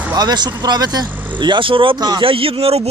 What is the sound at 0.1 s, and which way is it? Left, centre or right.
Speech, right.